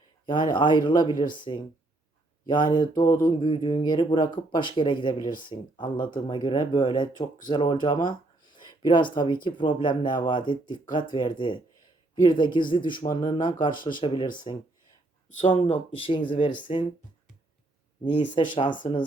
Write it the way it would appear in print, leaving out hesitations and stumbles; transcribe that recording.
Yani ayrılabilirsin. Yani doğduğun büyüdüğün yeri bırakıp başka yere gidebilirsin. Anladığıma göre böyle çok güzel olacak ama biraz tabii ki problemler vardı. Dikkat verdi. Bir de gizli düşmanlığından karşılaşabilirsin. Son işinizi versin. Neyse şansınız.